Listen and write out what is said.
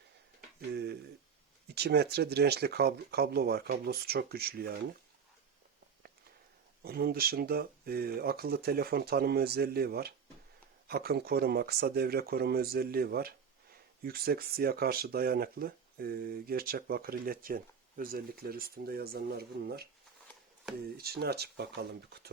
2 metre dirençli kablo var. Kablosu çok güçlü yani. Onun dışında akıllı telefon tanıma özelliği var. Akım koruma, kısa devre koruma özelliği var. Yüksek ısıya karşı dayanıklı, gerçek bakır iletken özellikleri üstünde yazanlar bunlar. İçini açıp bakalım bir kutu.